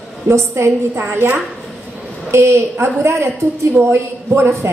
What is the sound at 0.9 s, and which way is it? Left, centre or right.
Speech, right.